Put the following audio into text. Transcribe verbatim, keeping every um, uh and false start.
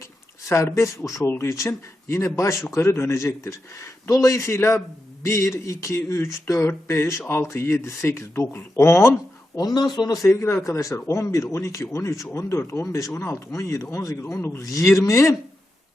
Serbest uç olduğu için yine baş yukarı dönecektir. Dolayısıyla bir, iki, üç, dört, beş, altı, yedi, sekiz, dokuz, on. Ondan sonra sevgili arkadaşlar on bir, on iki, on üç, on dört, on beş, on altı, on yedi, on sekiz, on dokuz, yirmi.